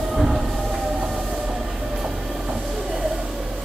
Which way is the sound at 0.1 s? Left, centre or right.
Centre.